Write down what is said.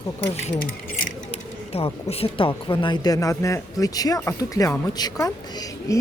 Покажу. Так, ось отак вона йде на одне плече, а тут лямочка. І